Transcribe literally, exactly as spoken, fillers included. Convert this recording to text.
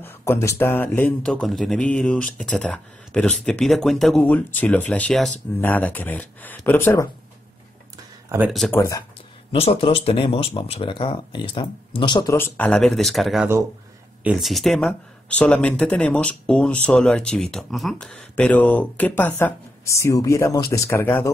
cuando está lento, cuando tiene virus, etcétera. Pero si te pide cuenta Google, si lo flasheas, nada que ver. Pero observa. A ver, recuerda. Nosotros tenemos, vamos a ver acá, ahí está. Nosotros, al haber descargado el sistema, solamente tenemos un solo archivito. Uh-huh. Pero, ¿qué pasa si hubiéramos descargado